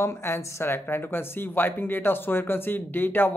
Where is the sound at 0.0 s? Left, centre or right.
Left.